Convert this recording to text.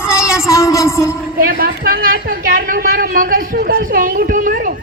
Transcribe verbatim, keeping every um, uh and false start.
અહીંયા સાઉન્ડ છે. એ બાપા, આ તો ક્યારનો મારો મગજ શું કરશું, અંગૂઠો મારો.